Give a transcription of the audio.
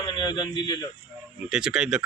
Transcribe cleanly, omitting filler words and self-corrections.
निवेदन दिलेलं. त्याची काही दखल.